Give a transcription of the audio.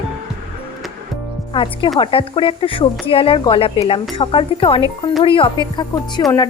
আজকে হঠাৎ করে একটা সবজিওয়ালার গলা পেলাম। সকাল থেকে অনেকক্ষণ ধরেই অপেক্ষা করছি ওনার।